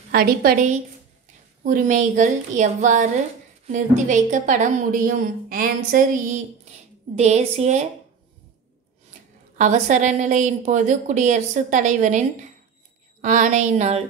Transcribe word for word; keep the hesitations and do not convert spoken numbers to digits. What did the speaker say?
அடிப்படை உரிமைகள் எவ்வாறு நிறுத்தி வைக்கப்பட முடியும்? ஆன்சர் இ, தேசிய அவசர நிலையின் போது குடியரசுத் தலைவரின் ஆணையினால்.